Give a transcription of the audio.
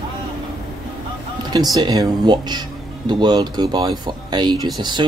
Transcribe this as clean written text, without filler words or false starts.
I can sit here and watch the world go by for ages. There's so